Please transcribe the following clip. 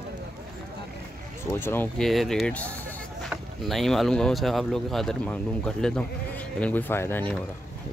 सोच रहा हूँ कि रेट्स नहीं मालूम करूँ उसे आप लोगों की खातिर मालूम कर लेता हूँ, लेकिन कोई फ़ायदा नहीं हो रहा।